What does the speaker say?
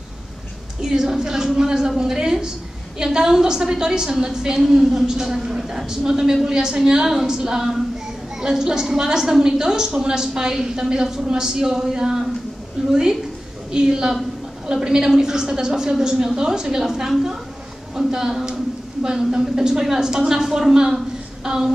I es van fer les jornades de congrés i en cada un dels territoris s'han anat fent, doncs, les activitats. No? També volia assenyalar, doncs, les trobades de monitors com un espai també de formació i de lúdic, i la primera Monifesta es va fer el 2002 a Vilafranca, on bueno, també penso que es va donar forma a